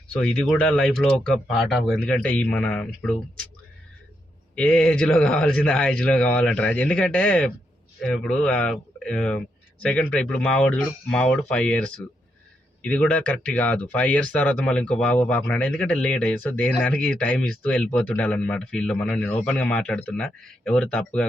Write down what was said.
So ఇది కూడా లైఫ్లో ఒక పార్ట్ ఆఫ్, ఎందుకంటే ఈ మన ఇప్పుడు ఏ ఏజ్లో కావాల్సింది ఆ ఏజ్లో కావాలంటారు. ఎందుకంటే ఇప్పుడు సెకండ్ ఇప్పుడు మావాడు చూడు, మావాడు 5 ఇయర్స్, ఇది కూడా కరెక్ట్ కాదు. 5 ఇయర్స్ తర్వాత మళ్ళీ ఇంకో బాబు పాప, ఎందుకంటే లేట్ అయ్యింది. సో దేని దానికి టైం ఇస్తూ వెళ్ళిపోతుండాలన్నమాట ఫీల్డ్లో మనం. నేను ఓపెన్గా మాట్లాడుతున్నా, ఎవరు తప్పుగా.